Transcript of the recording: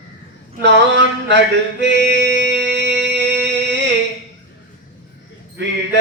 நான் நடுவே.